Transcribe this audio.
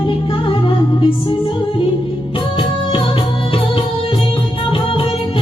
का राग सुनो रे, ओ दिल का भंवर।